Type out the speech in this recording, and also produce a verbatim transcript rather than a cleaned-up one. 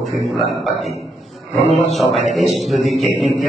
Phim lăn pati. Ronu sobai es dudi teknik.